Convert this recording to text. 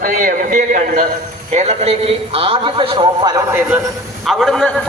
MDയെ കണ്ട് കേരളത്തിലേക്ക് ആദ്യത്തെ ഷോപ്പ് അലോട്ട് ചെയ്ത് അവിടുന്ന്.